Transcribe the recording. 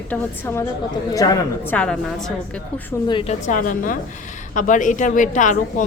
এটা হচ্ছে আমাদের কত ভাইয়া? 4 আনা। 4 আনা। আচ্ছা, ওকে, খুব সুন্দর। এটা 4 আনা। আবার এটার ওয়েটটা আরো কম।